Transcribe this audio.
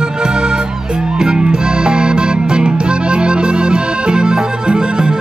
(no speech)